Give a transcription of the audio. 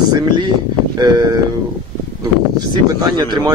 Землі, ну, всі питання тримаються.